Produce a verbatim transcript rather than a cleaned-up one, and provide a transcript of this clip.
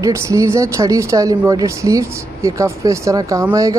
Sleeves हैं, छड़ी style embroidered sleeves, ये कफ पे इस तरह काम आएगा।